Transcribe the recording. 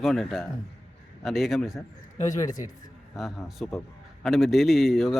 అకౌంటెంటా? అంటే ఏ company sir? Nuzvid seeds. ఆహా, super. అంటే మీరు డైలీ యోగా.